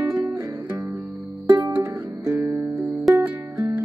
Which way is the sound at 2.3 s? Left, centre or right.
Right.